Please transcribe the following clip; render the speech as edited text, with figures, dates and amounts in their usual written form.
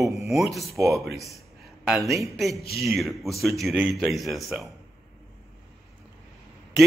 Muitos pobres a nem pedir o seu direito à isenção.